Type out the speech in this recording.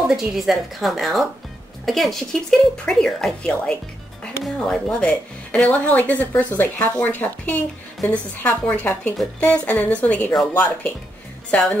All the Gigi's that have come out. Again, she keeps getting prettier, I feel like. I don't know, I love it. And I love how like this at first was like half orange, half pink, then this is half orange, half pink with this, and then this one they gave her a lot of pink. So, and